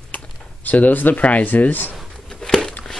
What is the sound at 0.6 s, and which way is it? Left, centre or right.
Speech, left.